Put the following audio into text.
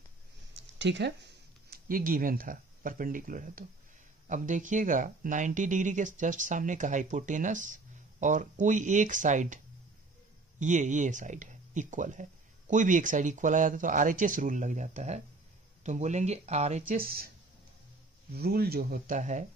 ठीक है, ये गिवन था, परपेंडिकुलर है। तो अब देखिएगा 90 डिग्री के जस्ट सामने का हाइपोटेनस और कोई एक साइड, ये साइड है इक्वल है, कोई भी एक साइड इक्वल आ जाता है तो RHS rule लग जाता है। तो हम बोलेंगे RHS rule जो होता है।